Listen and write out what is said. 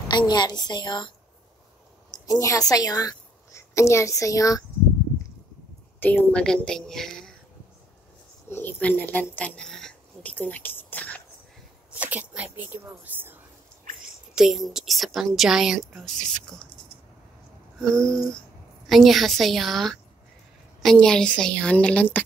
Anyari sa'yo? Anyari sa'yo? Anyari sa'yo? Ito yung maganda niya. Yung iba nalanta na. Hindi ko nakita. Look at my big rose. Oh. Ito yung isa pang giant roses ko. Anyari sa'yo? Anyari sa'yo? Nalanta.